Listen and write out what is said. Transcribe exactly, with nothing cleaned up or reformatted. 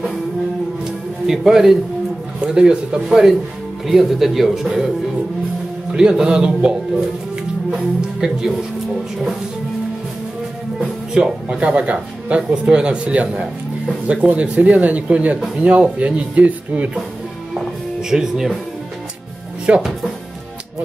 Ты парень, продавец это парень, клиент это девушка. Клиента надо убалтывать. Как девушку получается. Все, пока-пока. Так устроена Вселенная. Законы Вселенной никто не отменял, и они действуют в жизни. Все.